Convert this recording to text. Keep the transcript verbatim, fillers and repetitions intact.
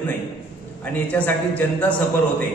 नाही आणि याच्यासाठी जनता सफर होते.